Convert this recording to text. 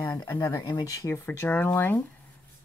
And another image here for journaling.